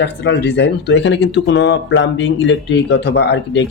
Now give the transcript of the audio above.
Structural design. তো এখানে কিন্তু কোনো প্লাম্বিং, ইলেকট্রিক অথবা আর্কিটেক্ট।